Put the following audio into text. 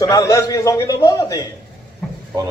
So now lesbians don't get no love then. Hold on.